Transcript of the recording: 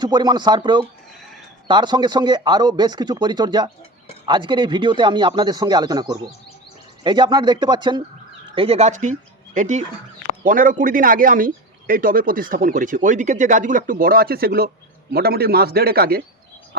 কিছু পরিমাণ সার প্রয়োগ, তার সঙ্গে সঙ্গে আরও বেশ কিছু পরিচর্যা আজকের এই ভিডিওতে আমি আপনাদের সঙ্গে আলোচনা করব। এই যে আপনারা দেখতে পাচ্ছেন এই যে গাছটি, এটি 15-20 দিন আগে আমি এই টবে প্রতিস্থাপন করেছি। ওই দিকের যে গাছগুলো একটু বড় আছে সেগুলো মোটামুটি মাস দেড়েক আগে।